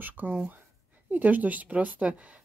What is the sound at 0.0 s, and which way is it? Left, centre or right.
Speech, right.